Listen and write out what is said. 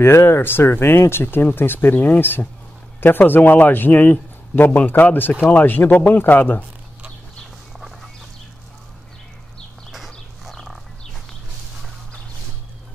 Colher, servente, quem não tem experiência, quer fazer uma lajinha aí do bancada, isso aqui é uma lajinha do bancada.